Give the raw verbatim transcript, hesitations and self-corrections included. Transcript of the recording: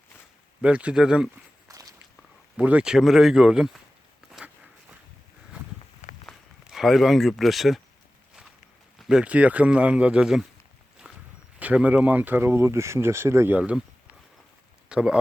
Belki dedim, burada kemireyi gördüm. Hayvan gübresi. Belki yakınlarında dedim kemire mantarı olur düşüncesiyle geldim. Tabi.